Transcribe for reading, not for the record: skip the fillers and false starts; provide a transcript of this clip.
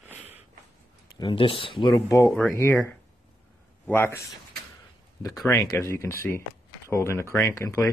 And this little bolt right here locks the crank, as you can see. It's holding the crank in place.